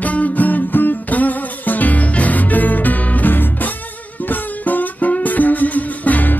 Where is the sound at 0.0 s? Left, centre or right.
Left.